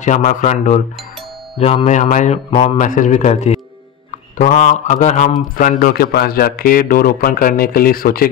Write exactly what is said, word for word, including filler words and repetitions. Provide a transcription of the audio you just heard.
हमारा front door, जो हमें हमारी मॉम मैसेज भी करती है। तो हाँ, अगर हम फ्रंट डोर के पास जाके डोर ओपन करने के लिए सोचे।